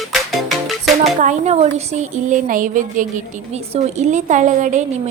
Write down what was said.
So ನಾವು ಕಾಯಿನ ಒಡಿಸಿ ಇಲ್ಲೇ ನೈವೇದ್ಯಕ್ಕೆ ಇಟ್ಟಿದ್ವಿ. ಸೊ ಇಲ್ಲಿ ತಳಗಡೆ ನಿಮಗೆ.